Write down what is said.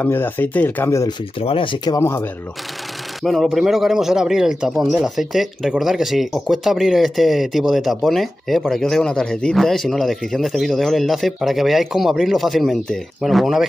Cambio de aceite y el cambio del filtro, ¿vale? Así que vamos a verlo. Bueno, lo primero que haremos será abrir el tapón del aceite. Recordad que si os cuesta abrir este tipo de tapones, por aquí os dejo una tarjetita y si no, en la descripción de este vídeo dejo el enlace para que veáis cómo abrirlo fácilmente. Bueno, pues una vez